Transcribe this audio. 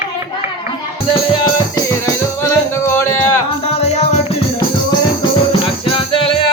రైలు వలందు కూడా. అక్షరాంజలియ.